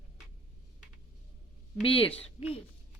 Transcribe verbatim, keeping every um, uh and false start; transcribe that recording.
Bir. Bir.